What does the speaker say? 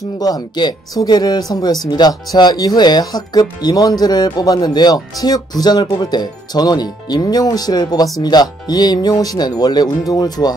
춤과 함께 소개를 선보였습니다. 자, 이후에 학급 임원들을 뽑았는데요. 체육부장을 뽑을 때 전원이 임영웅 씨를 뽑았습니다. 이에 임영웅 씨는 원래 운동을 좋아하고